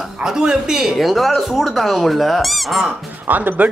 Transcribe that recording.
அதுவும் எப்படி? எங்களால சூடு தாங்க முடியல. அந்த பெட்.